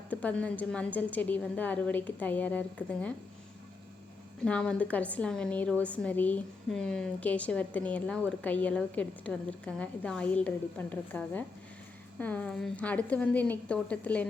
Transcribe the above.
10-15 மஞ்சள் செடி வந்து அறுவடைக்கு தயாராக இருக்குதுங்க. நான் வந்து கரிசலாங்கண்ணி, ரோஸ்மெரி, கேசவர்த்தினி எல்லாம் ஒரு கையளவுக்கு எடுத்துகிட்டு வந்திருக்கேங்க. இது ஆயில் ரெடி பண்ணுறதுக்காக. அடுத்து வந்து இன்றைக்கி தோட்டத்தில்.